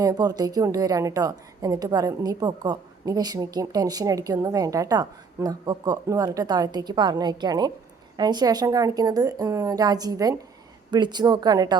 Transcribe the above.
പുറത്തേക്ക് കൊണ്ടുവരാണ് കേട്ടോ. എന്നിട്ട് പറയും, നീ പൊക്കോ, നീ വിഷമിക്കും ടെൻഷൻ അടിക്കൊന്നും വേണ്ട കേട്ടോ, എന്നാ പൊക്കോ എന്ന് പറഞ്ഞിട്ട് താഴത്തേക്ക് പറഞ്ഞയക്കുകയാണ്. അതിന് ശേഷം കാണിക്കുന്നത് രാജീവൻ വിളിച്ചു നോക്കുകയാണ് കേട്ടോ.